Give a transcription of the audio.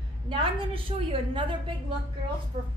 Now I'm going to show you another big look, girls, for